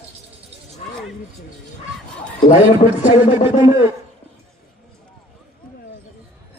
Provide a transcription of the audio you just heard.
Line పూర్తి చేయబోతుంది.